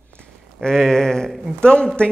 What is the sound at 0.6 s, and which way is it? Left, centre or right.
Speech, centre.